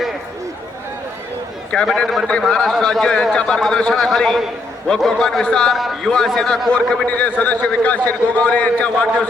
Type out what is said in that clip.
Cabinet मंत्री, महाराष्ट्र राज्य यांच्या मार्गदर्शनाखाली व कोकण विस्तार युवा सेना कोर कमिटीचे सदस्य विकास शेठ गोगावले यांच्या वाढदिवस.